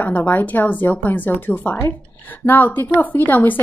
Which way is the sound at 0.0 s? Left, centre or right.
Left.